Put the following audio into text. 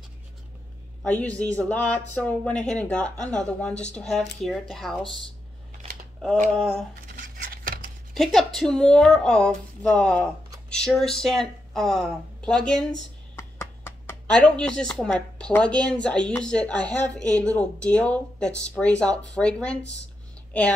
I use these a lot, so went ahead and got another one just to have here at the house. Picked up two more of the SureScent plugins. I don't use this for my plugins. I use it, I have a little deal that sprays out fragrance. And